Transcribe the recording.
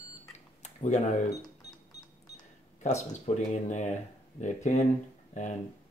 We're going to, customers putting in their PIN and